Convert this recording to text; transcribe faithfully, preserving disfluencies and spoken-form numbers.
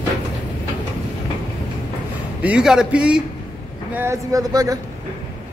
Do you gotta pee? You nasty motherfucker.